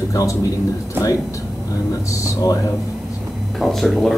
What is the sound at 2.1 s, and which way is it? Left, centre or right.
Speech, left.